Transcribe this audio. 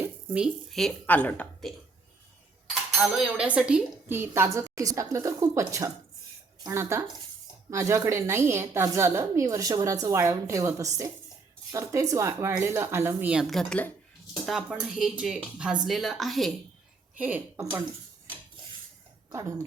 मी हे आलं टाकते. आलं एवढ्यासाठी की ताजं किस टाकलं तर खूपच छान, पण आता माझ्याकडे नाही आहे ताजं आलं, मी वर्षभराचं वाळवून ठेवत असते, तर तेच वाळलेलं आलं मी यात घातलं आहे. आता आपण हे जे भाजलेलं आहे हे आपण काढून.